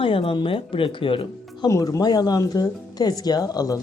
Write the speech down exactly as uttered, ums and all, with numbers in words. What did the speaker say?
Mayalanmaya bırakıyorum. Hamur mayalandı, tezgaha alalım.